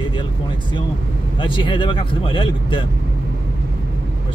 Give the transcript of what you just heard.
ديال ال connexion. هادشي حنا دابا كنخدموا عليها لقدام.